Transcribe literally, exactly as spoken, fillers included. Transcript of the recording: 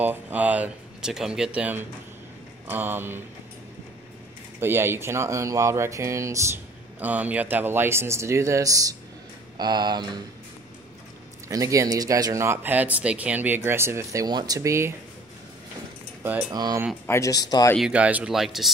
Uh, to come get them. Um, but yeah, you cannot own wild raccoons. Um, you have to have a license to do this. Um, and again, these guys are not pets. They can be aggressive if they want to be. But um, I just thought you guys would like to